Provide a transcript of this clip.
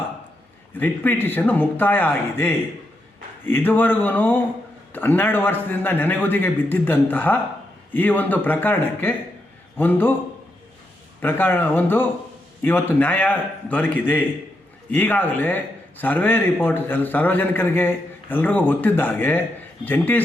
Writ petition ಮುಕ್ತಾಯ ಆಗಿದೆ. ಇದುವರೆಗೂ 12 ವರ್ಷದಿಂದ ನೆನೆಗುದಿಗೆ ಬಿದ್ದಿದ್ದಂತಹ ಈ ಒಂದು ಪ್ರಕರಣಕ್ಕೆ ಒಂದು ಇವತ್ತು ನ್ಯಾಯ ದೊರಕಿದೆ. ಈಗಾಗಲೇ ಸರ್ವೆ ರಿಪೋರ್ಟ್ ಸಾರ್ವಜನಿಕರಿಗೆ ಎಲ್ರಿಗೂ ಗೊತ್ತಿದ್ದ ಹಾಗೆ ಜಂಟಿ.